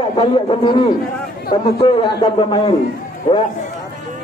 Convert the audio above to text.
Caliak sendiri, pambuko yang akan bermain, ya.